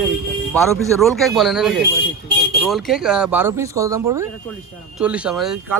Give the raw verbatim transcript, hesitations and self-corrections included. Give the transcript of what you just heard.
বারো পিসের roll cake বলেন এটাকে? রোল কেক বারো পিস কত দাম পড়বে? চল্লিশ টাকা। চল্লিশ টাকা। মানে।